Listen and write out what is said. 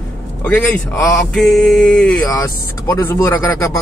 Okey guys, okey, kepada semua rakan-rakan.